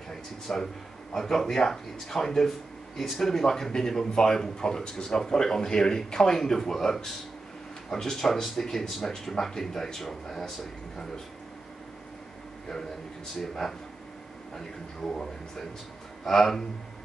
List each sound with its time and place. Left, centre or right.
0.1 s speech: centre
13.4 s speech: centre